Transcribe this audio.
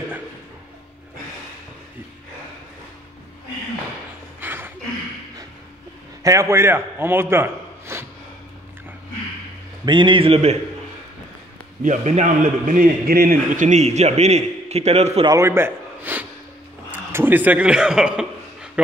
Halfway there, almost done. Bend your knees a little bit. Yeah, bend down a little bit. Bend in, get in with your knees. Yeah, bend in. Kick that other foot all the way back. 20 seconds left.